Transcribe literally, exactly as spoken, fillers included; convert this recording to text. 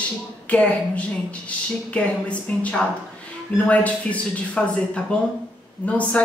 Chiquérrimo, gente, chiquérrimo esse penteado. E não é difícil de fazer, tá bom? Não sai.